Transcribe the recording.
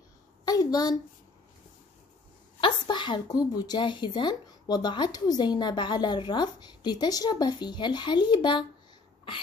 أيضا. أصبح الكوب جاهزا، وضعته زينب على الرف لتشرب فيه الحليب.